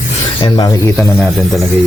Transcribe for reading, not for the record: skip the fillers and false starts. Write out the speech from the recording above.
And makikita na natin talaga.